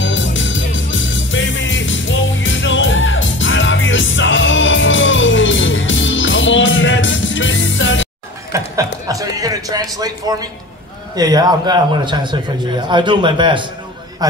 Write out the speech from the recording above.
Baby, won't you know I love you so? Come on, let's twist the So you're going to translate for me? Yeah, I'm going to translate for you. Yeah, I do my best. I